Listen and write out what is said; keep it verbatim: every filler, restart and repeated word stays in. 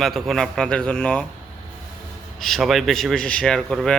এতক্ষণ আপনাদের জন্য। সবাই বেশি বেশি শেয়ার করবেন।